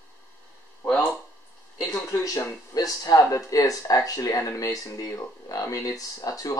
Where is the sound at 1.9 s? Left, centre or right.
Left.